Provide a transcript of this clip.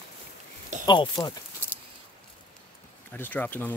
Oh, fuck. I just dropped it on the